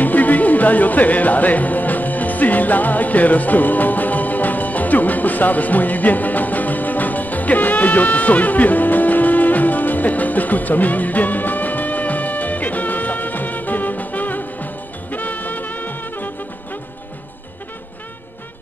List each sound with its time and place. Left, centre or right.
0.0 s music: left